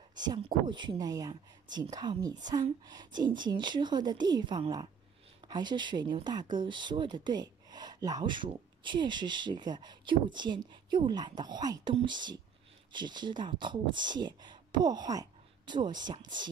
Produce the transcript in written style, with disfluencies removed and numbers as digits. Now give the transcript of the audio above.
像过去那样紧靠米仓尽情吃喝的地方了。还是水牛大哥说的对，老鼠确实是个又奸又懒的坏东西，只知道偷窃、破坏、坐享其。